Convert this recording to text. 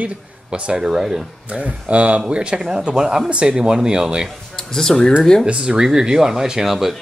Westsider Rider. Yeah. We are checking out the one, I'm going to say the one and the only. Is this a re-review? This is a re-review on my channel, but